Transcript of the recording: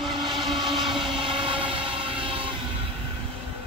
(no speech)